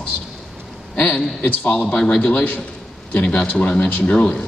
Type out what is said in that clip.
And it's followed by regulation, getting back to what I mentioned earlier.